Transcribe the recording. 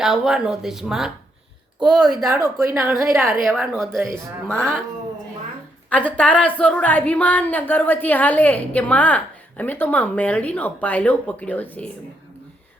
આવવા ન દઈશ માં, કોઈ દાડો કોઈના અણહેરા રહેવા ન દઈશ માં. આજે તારા સરુડા અભિમાન ને ગર્વથી હાલે કે માં, અમે તો માં મેલડીનો પાયલો પકડ્યો છે.